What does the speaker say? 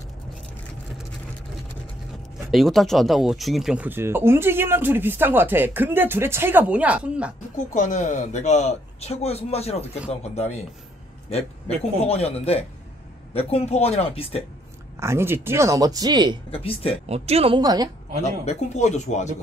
이것도 할 줄 안다고. 중이병 포즈. 움직임은 둘이 비슷한 것 같아. 근데 둘의 차이가 뭐냐? 손맛. 후쿠오카는 내가 최고의 손맛이라고 느꼈던 건담이 매콤 퍼건이었는데 매콤 퍼건이랑 비슷해. 아니지, 뛰어넘었지. 그러니까 비슷해. 뛰어넘은 거 아니야? 아니야. 나 매콤 퍼건이 더 좋아 아직은.